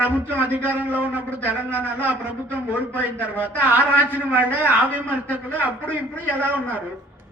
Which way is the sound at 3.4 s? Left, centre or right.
Right.